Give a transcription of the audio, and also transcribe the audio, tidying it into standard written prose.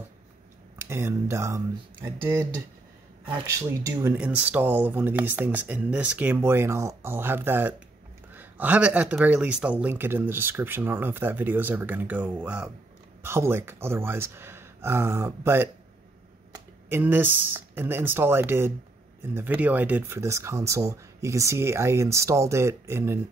And I did actually do an install of one of these things in this Game Boy, and I'll have that. I'll have it at the very least, I'll link it in the description. I don't know if that video is ever going to go public otherwise. But in the install I did, in the video I did for this console, you can see I installed it in an